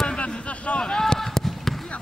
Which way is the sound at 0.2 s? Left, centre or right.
Left.